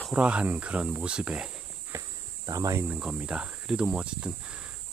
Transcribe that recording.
초라한 그런 모습에 남아있는 겁니다. 그래도 뭐 어쨌든.